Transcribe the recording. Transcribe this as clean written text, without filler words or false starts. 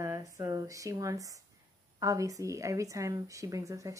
So she wants, obviously, every time she brings up sex,